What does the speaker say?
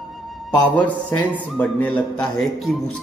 Power sense बढ़ने लगता है कि।